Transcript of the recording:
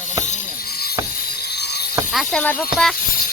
આ છે મારા પપ્પા.